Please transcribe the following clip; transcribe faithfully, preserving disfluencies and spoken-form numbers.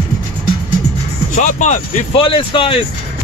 Schaut mal, wie voll es da ist.